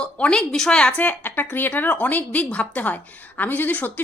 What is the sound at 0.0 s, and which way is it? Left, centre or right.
Speech, left.